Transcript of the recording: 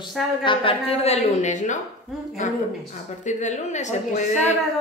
A partir del lunes, ¿no? El lunes. A partir del lunes se puede. Sábado.